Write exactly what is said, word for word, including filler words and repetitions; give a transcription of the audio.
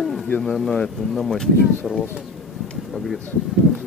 Я на, на, на майске что-то сорвался. Погреться.